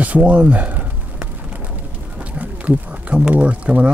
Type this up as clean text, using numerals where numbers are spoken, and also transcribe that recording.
Just one. Cooper Cumberworth coming up.